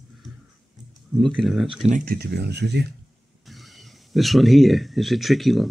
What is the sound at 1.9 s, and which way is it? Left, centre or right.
Speech, right.